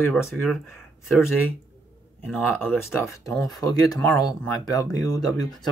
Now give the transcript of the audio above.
Rest of your Thursday and all that other stuff. Don't forget tomorrow, my WW.